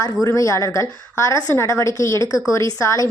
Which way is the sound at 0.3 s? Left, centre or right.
Left.